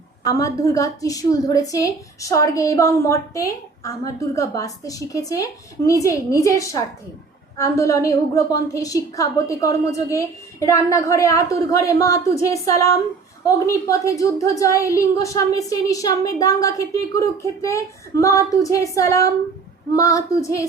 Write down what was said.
আমার দুর্গা ত্রিশূল ধরেছে স্বর্গে এবং মর্তে। আমার দুর্গা বাঁচতে শিখেছে নিজেই নিজের স্বার্থে। আন্দোলনে, উগ্রপন্থে, শিক্ষাব্রতে, কর্মযোগে, রান্নাঘরে, আতুর ঘরে মা তুঝে সালাম। অগ্নিপথে, যুদ্ধ জয়ে, লিঙ্গ সাম্যে, শ্রেণী সাম্যে, দাঙ্গা ক্ষেত্রে, কুরুক্ষেত্রে মা তুঝে সালাম, মা তুঝে।